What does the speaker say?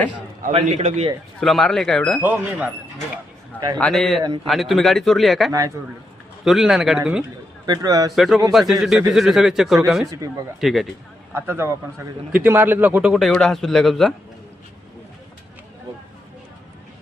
अजून इकडे बी आहे. तुला मारले का एवढं? हो, मी मारलं, मी मारलं. आणि तुम्ही गाडी चोरली आहे काय? नाही चोरली. चोरली नाही ना गाडी तुम्ही? Petrol. Petrol pump, CCTV, PCTV सगळे चेक करू का मी? सीसीटीव्ही बघा. ठीक आहे, ठीक आहे. आता जाऊ आपण सगळेजण. किती मारले तुला? कुठं कुठं एवढा हात सुजलाय का तुझा?